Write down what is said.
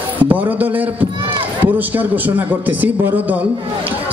বড় দলের পুরস্কার ঘোষণা করতেছি। বড় দল।